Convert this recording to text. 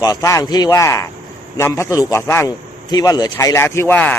ก่อสร้างที่ว่านำพัสดุก่อสร้างที่ว่าเหลือใช้แล้วที่ว่า